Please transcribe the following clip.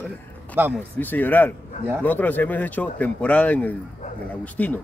Vamos. Dice llorar. ¿Ya? Nosotros hemos hecho temporada en el Agustino.